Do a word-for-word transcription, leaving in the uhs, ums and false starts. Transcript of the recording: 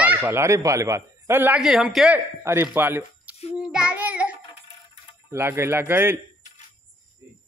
बाल बाल, अरे बाल बाल, अरे लाग जाई हमके, अरे बाल। लाग गई, लाग गई।